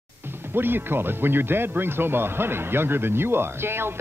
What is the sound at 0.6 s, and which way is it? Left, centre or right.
Speech, right.